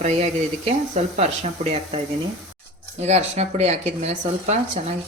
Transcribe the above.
Fry ಆಗಿದೆ. ಇದಕ್ಕೆ ಸ್ವಲ್ಪ ಅರಿಶಿನ ಪುಡಿ ಹಾಕ್ತಾಯಿದ್ದೀನಿ. ಈಗ ಅರಿಶಿನ ಪುಡಿ ಹಾಕಿದ ಮೇಲೆ ಸ್ವಲ್ಪ ಚೆನ್ನಾಗಿ.